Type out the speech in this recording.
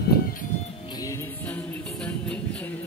मेरे संग संग चल।